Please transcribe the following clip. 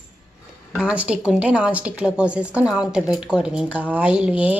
Non stick ఉంటే non స్టిక్లో పోసేసుకొని ఆవంత పెట్టుకోవడం. ఇంకా ఆయిల్.